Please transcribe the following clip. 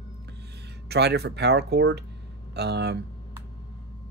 Try a different power cord.